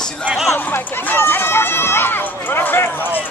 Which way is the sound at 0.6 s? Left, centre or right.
Left.